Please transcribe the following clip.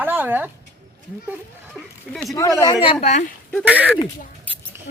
அழாவே. வாங்கப்பா.